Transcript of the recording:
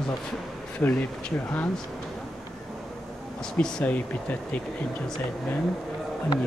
Az a főlépcsőház, azt visszaépítették egy az egyben, annyi.